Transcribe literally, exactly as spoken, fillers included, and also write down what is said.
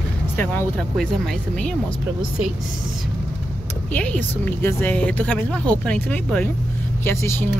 Se tem alguma outra coisa a mais também, eu mostro pra vocês. E é isso, amigas. É, tô com a mesma roupa, nem tomei banho. Porque assistindo